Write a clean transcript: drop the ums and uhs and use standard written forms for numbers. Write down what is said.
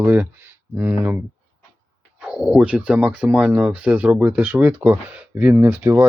Хочеться максимально все зробити швидко, він не вспіває.